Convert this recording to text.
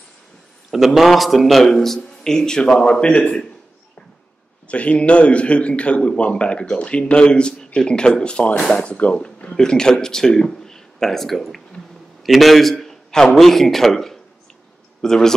And the master knows each of our abilities. So he knows who can cope with one bag of gold. He knows who can cope with 5 bags of gold, who can cope with 2 bags of gold. He knows how we can cope with the resources.